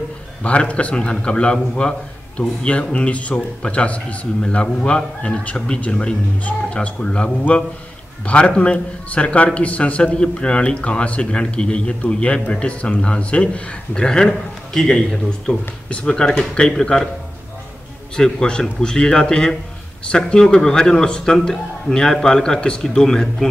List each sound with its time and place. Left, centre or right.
0.4 s a man's voice: left
18.1 s a man's voice: centre